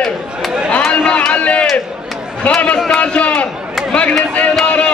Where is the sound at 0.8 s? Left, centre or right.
Centre.